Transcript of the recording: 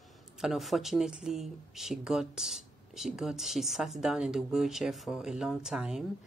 And unfortunately, she sat down in the wheelchair for a long time.